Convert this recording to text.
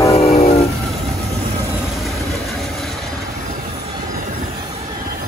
(no speech)